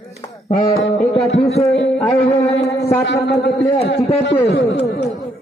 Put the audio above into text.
और एक बार फिर से आए हुए हैं 7 नंबर के प्लेयर चितरपुर।